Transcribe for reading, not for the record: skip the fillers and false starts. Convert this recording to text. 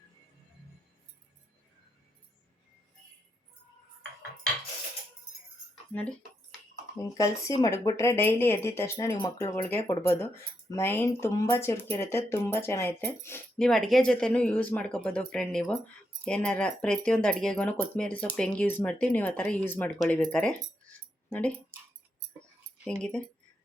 ನೋಡಿ, ಹಿಂಗೆ ಕಲಸಿ ಮಡಗ್ಬಿಟ್ರೆ ಡೈಲಿ ಎದ್ದಿದ ತಕ್ಷಣ ನೀವು ಮಕ್ಳುಗಳಿಗೆ ಕೊಡ್ಬೋದು. ಮೈಂಡ್ ತುಂಬ ಚುರುಕಿರುತ್ತೆ, ತುಂಬ ಚೆನ್ನಾಗೈತೆ. ನೀವು ಅಡುಗೆ ಜೊತೆನೂ ಯೂಸ್ ಮಾಡ್ಕೊಬೋದು ಫ್ರೆಂಡ್. ನೀವು ಏನಾರ ಪ್ರತಿಯೊಂದು ಅಡುಗೆಗೂ ಕೊತ್ತಂಬರಿ ಸೊಪ್ಪು ಹೆಂಗೆ ಯೂಸ್ ಮಾಡ್ತೀವಿ, ನೀವು ಆ ಥರ ಯೂಸ್ ಮಾಡ್ಕೊಳ್ಳಿ ಬೇಕಾರೆ. ನೋಡಿ ಹೆಂಗಿದೆ.